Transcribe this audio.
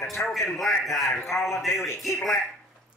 The token black guy in Call of Duty. Keep.